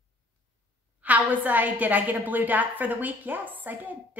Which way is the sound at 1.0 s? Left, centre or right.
Right.